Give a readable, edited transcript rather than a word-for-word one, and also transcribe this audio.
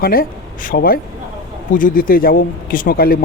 ওখানে সবাই পুজো দিতে যাব কৃষ্ণকালী।